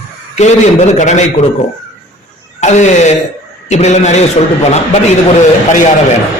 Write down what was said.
கேது என்பது கடனை கொடுக்கும். அது இப்படி எல்லாம் நிறைய சொல்லிட்டு போகலாம். பட் இதுக்கு ஒரு பரிகாரம் வேணும்.